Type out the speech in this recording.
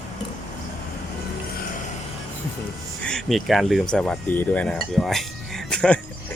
มีการลืมสวัสดีด้วยนะครับพี่อ้อย